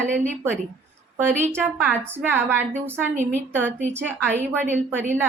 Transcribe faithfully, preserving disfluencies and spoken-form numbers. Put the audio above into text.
आलेली परी. परीच्या पाचव्या वाढदिवसानिमित्त तिचे आई वडील परीला.